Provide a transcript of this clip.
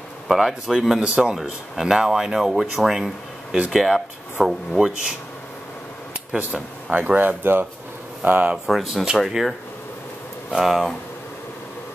But I just leave them in the cylinders, and now I know which ring is gapped for which piston. I grabbed, for instance, right here,